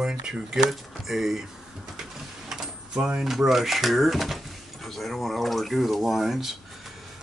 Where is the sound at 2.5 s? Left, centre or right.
Centre.